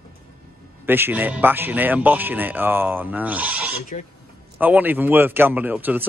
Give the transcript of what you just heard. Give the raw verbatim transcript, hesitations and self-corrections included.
Bishing it, bashing it and boshing it. Oh, no. That wasn't even worth gambling it up to the top.